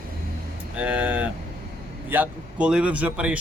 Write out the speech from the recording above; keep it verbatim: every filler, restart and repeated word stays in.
Е, як, коли ви вже перейшли.